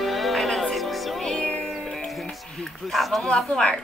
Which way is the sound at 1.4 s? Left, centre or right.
Left.